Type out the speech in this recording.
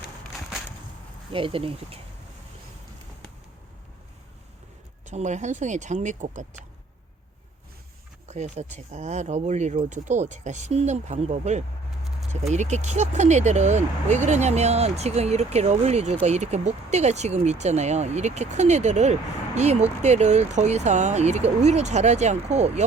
이 아이들은 이렇게 정말 한 송이 장미꽃 같죠. 그래서 제가 러블리 로즈도 제가 심는 방법을, 제가 이렇게 키가 큰 애들은 왜 그러냐면 지금 이렇게 러블리 로즈가 이렇게 목대가 지금 있잖아요. 이렇게 큰 애들을 이 목대를 더 이상 이렇게 위로 자라지 않고.